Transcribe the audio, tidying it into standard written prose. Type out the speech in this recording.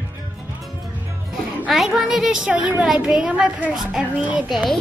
I wanted to show you what I bring in my purse every day.